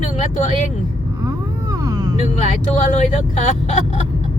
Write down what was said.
หนึ่งแล้วตัวเอง อ๋อ หนึ่งหลายตัวเลยนะคะ